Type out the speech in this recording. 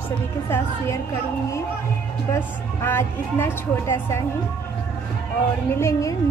सभी के साथ शेयर करूँगी। बस आज इतना छोटा सा ही, और मिलेंगे।